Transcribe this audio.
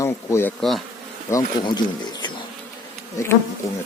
Рамку, яка рамку годівницю. Як